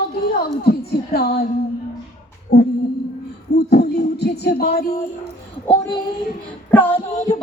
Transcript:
জাগিয়া উঠেছে প্রাণ, ওরে উথলি উঠেছে বাড়ি, ওরে প্রাণীর।